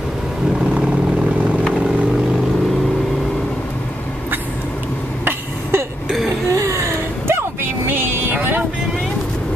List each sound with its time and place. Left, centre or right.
5.2 s cough: right
6.5 s vehicle: right